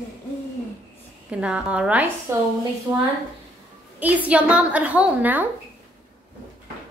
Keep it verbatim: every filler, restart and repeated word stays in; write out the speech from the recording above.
Genau. Alright, so next one. Is your mom at home now?